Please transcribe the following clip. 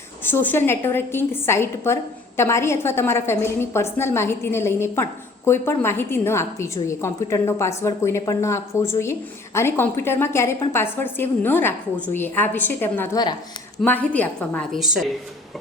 Social networking site પર તમારી અથવા તમારા ફેમિલીની પર્સનલ માહિતીને લઈને પણ કોઈ પણ માહિતી ન આપવી જોઈએ. કોમ્પ્યુટરનો પાસવર્ડ કોઈને પણ ન આપવો જોઈએ અને કોમ્પ્યુટરમાં ક્યારે પણ પાસવર્ડ સેવ ન રાખવો જોઈએ. આ વિશે તેમના દ્વારા માહિતી આપવામાં આવી છે.